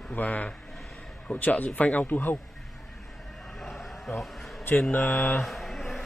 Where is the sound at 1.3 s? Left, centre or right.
Left.